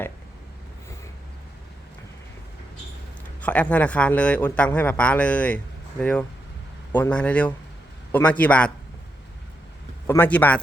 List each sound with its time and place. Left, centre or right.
3.4 s a man's voice: centre
10.1 s a man's voice: centre